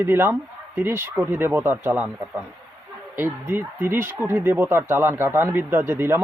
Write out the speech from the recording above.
দিলাম 30 কোটি দেবতার চালান কাটান। এই 30 কোটি দেবতার চালান কাটান বিদ্যা যে দিলাম।